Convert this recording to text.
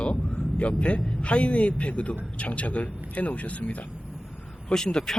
옆에 하이웨이 peg도 장착을 해 놓으셨습니다. 훨씬 더